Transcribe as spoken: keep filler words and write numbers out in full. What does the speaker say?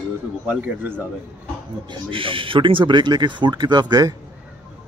उसमें भोपाल के एड्रेस ज़्यादा है, बॉम्बे के कम है। शूटिंग से ब्रेक लेके फूड की तरफ गए।